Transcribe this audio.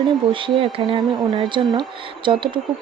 বসিয়ে এখানে আমি ওনার জন্য যতটুকু